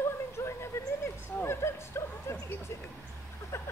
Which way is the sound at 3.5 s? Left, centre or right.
Left.